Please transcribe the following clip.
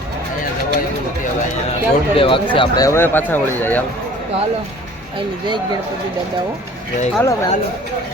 અહીંયા જવાય એવું નથી હવે, અહીંયા 1:30 વાગશે, આપણે હવે પાછા વળી જાય, હાલો. તો હાલો, અહીં જય ગણપતિ દાદા હો. જય. હાલો ભાઈ, હાલો.